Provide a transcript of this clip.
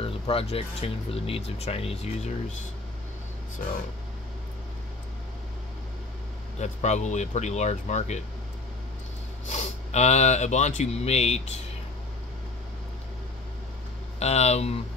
The project tuned for the needs of Chinese users. So that's probably a pretty large market. Ubuntu Mate.